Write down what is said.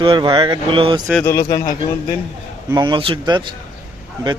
এবার ভায়াঘাটগুলো হচ্ছে দৌলতখান হাকিমুদ্দিন, মঙ্গল শিকদার।